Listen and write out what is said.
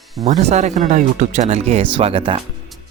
ಮನಸಾರೆ ಕನ್ನಡ ಯೂಟ್ಯೂಬ್ ಚಾನಲ್ಗೆ ಸ್ವಾಗತ.